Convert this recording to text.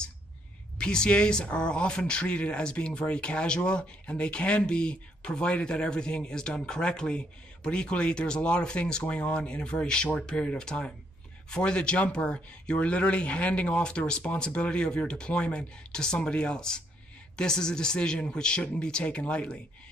PCAs are often treated as being very casual, and they can be, provided that everything is done correctly, but equally there's a lot of things going on in a very short period of time. For the jumper, you are literally handing off the responsibility of your deployment to somebody else. This is a decision which shouldn't be taken lightly.